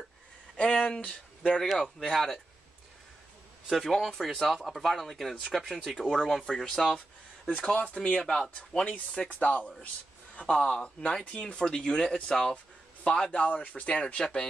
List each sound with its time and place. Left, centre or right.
0.6 s speech: left
1.8 s speech: centre
3.7 s speech: centre
7.5 s speech: left
8.3 s speech: centre
8.8 s speech: left